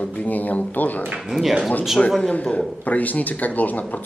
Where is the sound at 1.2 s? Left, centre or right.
Centre.